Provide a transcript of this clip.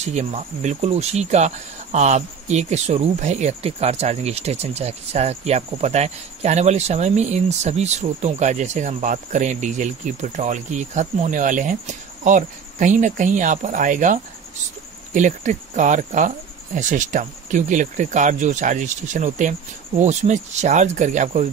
बिल्कुल उसी का एक स्वरूप है electric car charging station. जैसा कि आपको पता है कि आने वाले समय में इन सभी स्रोतों का, जैसे हम बात करें डीजल की, पेट्रोल की, ये खत्म होने वाले हैं और कहीं ना कहीं यहाँ पर आएगा इलेक्ट्रिक कार का सिस्टम, क्योंकि इलेक्ट्रिक कार जो चार्जिंग स्टेशन होते हैं वो उसमें चार्ज करके आपको।